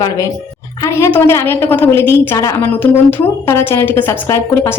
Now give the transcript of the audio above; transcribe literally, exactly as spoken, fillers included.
পারবে। আর হ্যাঁ, তোমাদের আরও একটা কথা বলে দিই, যারা আমার নতুন বন্ধু তারা চ্যানেলটিকে সাবস্ক্রাইব করে পাশে।